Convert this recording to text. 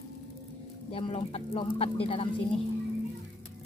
Dia melompat-lompat di dalam sini.